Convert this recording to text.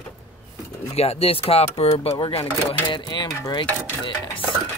We got this copper, but we're gonna go ahead and break this.